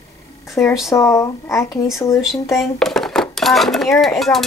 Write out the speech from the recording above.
Clearasil acne solution thing. Here is all